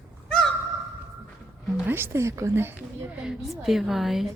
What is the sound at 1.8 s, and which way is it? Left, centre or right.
Speech, right.